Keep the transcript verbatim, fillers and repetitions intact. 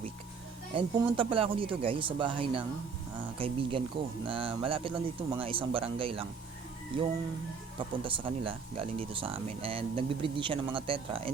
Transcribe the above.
Week. And pumunta pala ako dito guys sa bahay ng uh, kaibigan ko na malapit lang dito, mga isang barangay lang yung papunta sa kanila galing dito sa amin. And nagbe-breed din siya ng mga tetra. And